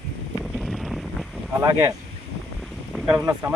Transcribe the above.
అలాగే ఇక్కడ ఉన్న.